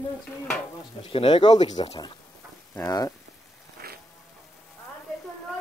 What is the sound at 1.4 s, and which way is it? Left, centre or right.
Speech, left.